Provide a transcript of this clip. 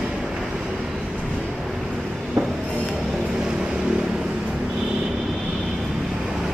(no speech)